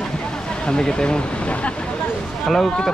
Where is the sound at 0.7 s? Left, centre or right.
Centre.